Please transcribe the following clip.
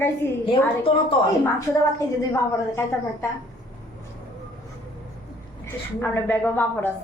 খাইছি। হে উঠতো না তো। এই মাংস দেওয়ার খাইছি, তুই পাপড় খাইতাম একটা। আমরা ব্যাগও পাপড় আছে।